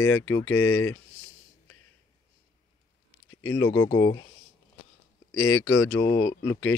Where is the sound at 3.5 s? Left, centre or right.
Centre.